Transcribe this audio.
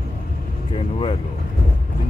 كاين والو.